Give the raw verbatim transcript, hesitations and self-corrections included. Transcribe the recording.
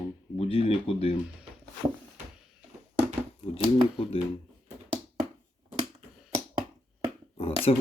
Будильник один. Будильник один. Ага, це.